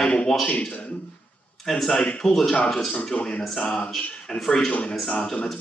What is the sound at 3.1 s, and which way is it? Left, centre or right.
Speech, left.